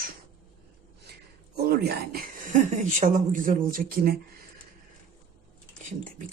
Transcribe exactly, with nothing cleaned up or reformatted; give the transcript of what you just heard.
Olur yani. İnşallah bu güzel olacak yine. Şimdi bir